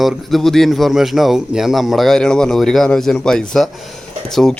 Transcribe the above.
അവർക്ക് ഇത് പുതിയ ഇൻഫർമേഷൻ ആവും. ഞാൻ നമ്മുടെ കാര്യമാണ് പറഞ്ഞത്. ഒരു കാരണവശാലും പൈസ സൂക്ഷിച്ച്.